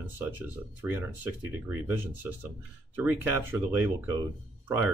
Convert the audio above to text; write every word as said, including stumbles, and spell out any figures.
Such as a three hundred sixty degree vision system, to recapture the label code prior.